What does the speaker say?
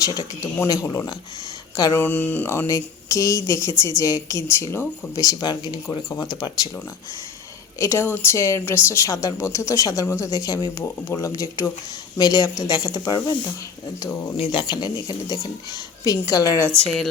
সেটা কিন্তু মনে হলো না, কারণ অনেকেই দেখেছি যে কিনছিল, খুব বেশি বার্গেনিং করে কমাতে পারছিল না। এটা হচ্ছে ড্রেসটা সাদার মধ্যে, তো সাদার মধ্যে দেখে আমি বললাম যে একটু মেলে আপনি দেখাতে পারবেন তো উনি দেখালেন। এখানে দেখেন পিঙ্ক কালার আছে।